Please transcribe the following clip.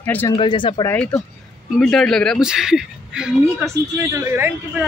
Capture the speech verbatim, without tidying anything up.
यार जंगल जैसा पड़ा है ये तो, मम्मी डर लग रहा है मुझे। मम्मी कसम से डर लग रहा है इनके।